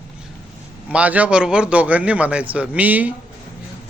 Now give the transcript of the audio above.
माझ्याबरोबर दोघांनी म्हणायचं, मी.